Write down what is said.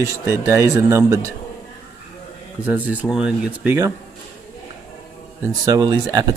Their days are numbered, because as this lion gets bigger, then so will his appetite.